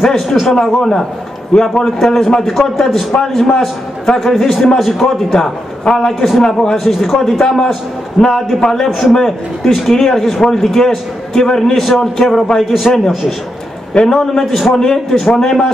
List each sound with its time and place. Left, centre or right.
0.0 s a man's voice: centre
8.2 s a man's voice: left
8.5 s a man's voice: centre
8.8 s a man's voice: centre